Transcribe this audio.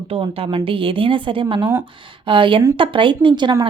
ఉంటామండి. ఏదైనా సరే మనం ఎంత ప్రయత్నించినా మన.